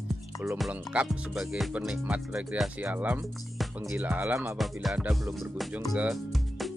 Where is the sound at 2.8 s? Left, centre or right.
Right.